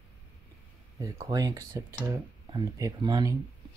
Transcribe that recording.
With coin acceptor and paper money.